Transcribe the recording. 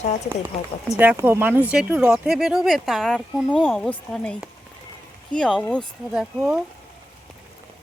আছে তাই ভয় পাচ্ছে। দেখো মানুষ যে একটু রথে বেরোবে তার কোনো অবস্থা নেই, কি অবস্থা দেখো।